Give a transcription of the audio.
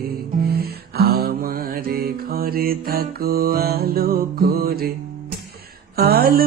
আমার ঘরে থাকো আলো করে, আলো।